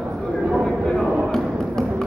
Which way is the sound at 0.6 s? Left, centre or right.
Centre.